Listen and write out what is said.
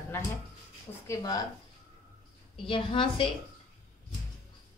करना है। उसके बाद यहाँ से।